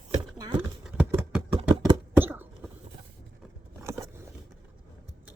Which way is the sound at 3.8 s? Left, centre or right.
Centre.